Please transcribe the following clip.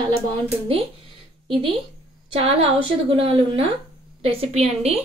చాలా బాగుంటుంది. ఇది చాలా ఔషధ గుణాలు ఉన్న రెసిపీ అండి.